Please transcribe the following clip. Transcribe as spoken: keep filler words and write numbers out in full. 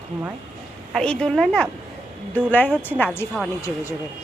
ঘুমায়। আর এই দোলনায় না দোলায় হচ্ছে নাজিফা অনেক জোরে জোরে।